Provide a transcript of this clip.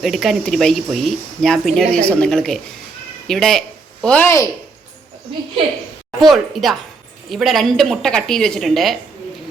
എടുക്കാൻ ഇത്തിരി വൈകിപ്പോയി. ഞാൻ പിന്നെ ഒരു ദിവസം നിങ്ങൾക്ക് ഇവിടെ ഓയ്. അപ്പോൾ ഇതാ ഇവിടെ 2 മുട്ട കട്ട് ചെയ്ത് വെച്ചിട്ടുണ്ട്.